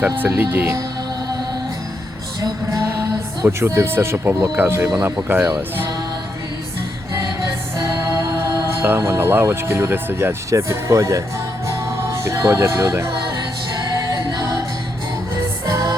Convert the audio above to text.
Серце Лідії почути все, що Павло каже, і вона покаялась. Там на лавочці люди сидять, ще підходять. Підходять люди.